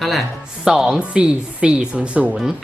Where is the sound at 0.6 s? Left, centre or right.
Centre.